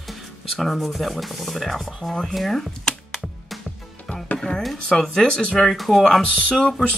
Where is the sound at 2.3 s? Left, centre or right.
Centre.